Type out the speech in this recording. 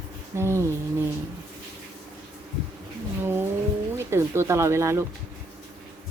นี่นี่ โอ้ยตื่นตัวตลอดเวลาลูก